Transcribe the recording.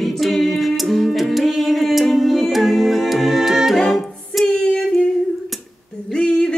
Do believe in you. Let's see if you believe.